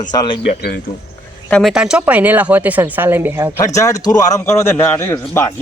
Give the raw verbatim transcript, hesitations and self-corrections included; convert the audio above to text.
સંસાર લઈને બેઠો હોય તું. તમે તાન ચો પહેનેલા હોય તે સંસાર લઈને બેહ્યા. હટ જા, હટ, થોડું આરામ કરવા દે ના બાજી.